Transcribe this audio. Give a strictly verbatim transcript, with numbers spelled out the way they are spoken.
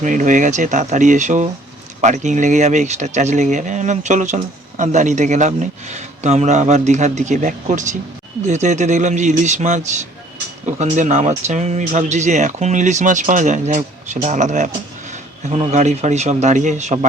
Minute হয়ে গেছে, তাড়াতাড়ি এসো, পার্কিং লেগে যাবে, এক্সট্রা চার্জ লেগে যাবে। আমি বললাম চলো চলো, আর দাঁড়িয়ে থেকে লাভ নেই। তো আমরা আবার দীঘার দিকে ব্যাক করছি। যেতে যেতে দেখলাম যে ইলিশ মাছ ওখান দিয়ে নামাচ্ছে। আমি ভাবছি যে এখন ইলিশ মাছ পাওয়া যায়, যাই হোক সেটা আলাদা ব্যাপার। এখনও গাড়ি ফাড়ি সব দাঁড়িয়ে সব।